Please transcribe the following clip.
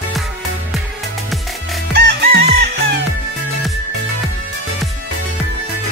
(no speech)